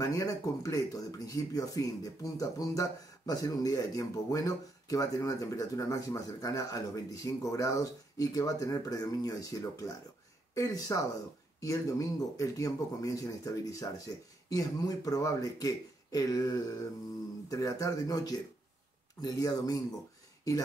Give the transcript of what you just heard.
Mañana completo, de principio a fin, de punta a punta, va a ser un día de tiempo bueno, que va a tener una temperatura máxima cercana a los 25 grados y que va a tener predominio de cielo claro. El sábado y el domingo el tiempo comienza a inestabilizarse y es muy probable que entre la tarde y noche del día domingo y las